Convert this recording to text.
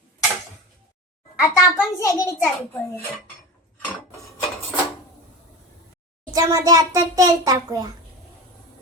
आता आपण शेगडी चालू करूया. त्याच्यामध्ये आता तेल टाकूया.